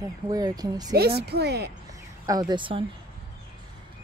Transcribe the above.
Where can you see This them? Plant. Oh, this one.